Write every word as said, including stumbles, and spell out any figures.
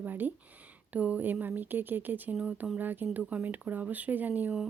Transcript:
বাড়ি। তো এই মামিকে কে কে চেনো তোমরা কিন্তু কমেন্ট করে অবশ্যই জানিও।